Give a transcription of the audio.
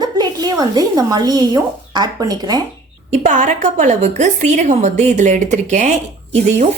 அந்த பிளேட்லேயே வந்து இந்த மல்லியையும் ஆட் பண்ணிக்கிறேன். இப்போ அரை கப் அளவுக்கு சீரகம் வந்து இதில் எடுத்திருக்கேன். இதையும்